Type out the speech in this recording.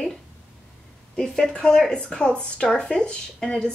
The fifth color is called Starfish, and it is